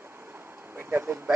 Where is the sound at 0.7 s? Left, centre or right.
Right.